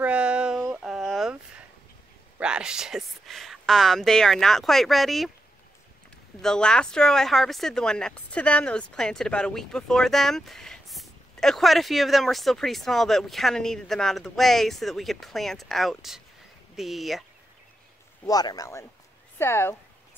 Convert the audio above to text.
Row of radishes. They are not quite ready. The last row I harvested, the one next to them that was planted about a week before them, quite a few of them were still pretty small, but we kind of needed them out of the way so that we could plant out the watermelon. So